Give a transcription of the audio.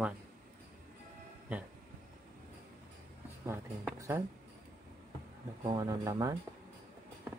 Yan. So, ating buksan. Kung anong laman.